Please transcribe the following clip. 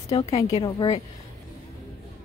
Still can't get over it.